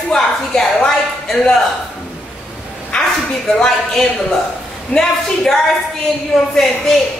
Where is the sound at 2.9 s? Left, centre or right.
Centre.